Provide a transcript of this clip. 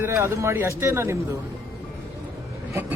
ಅದು ಮಾಡಿ ಅಷ್ಟೇನಾ ನಿಮ್ದು?